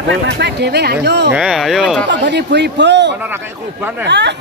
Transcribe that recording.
Bapak dhewe ayo. Nggih, ayo. Kok nggone ibu-ibu. Ana ra kaya kurban.